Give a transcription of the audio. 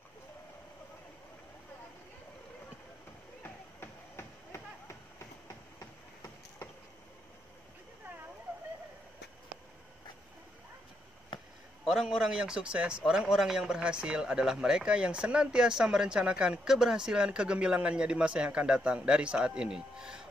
Orang-orang yang sukses, orang-orang yang berhasil adalah mereka yang senantiasa merencanakan keberhasilan kegemilangannya di masa yang akan datang dari saat ini.